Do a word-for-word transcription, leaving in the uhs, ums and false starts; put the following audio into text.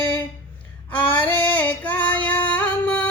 આરે કાયામાં.